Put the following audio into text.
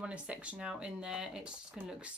Want to section out in there, it's just going to look